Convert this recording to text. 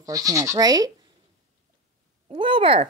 Organic, right? Wilbur.